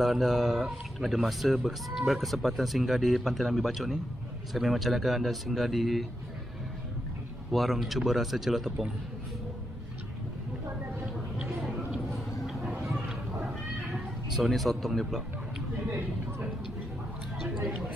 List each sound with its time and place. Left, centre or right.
0.0 s speech: centre
7.5 s speech: centre
11.4 s a sound: centre
13.9 s speech: centre
15.9 s speech: right